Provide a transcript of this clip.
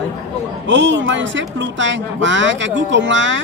Ô, Mindset Blue Tang. Và cái cuối cùng là.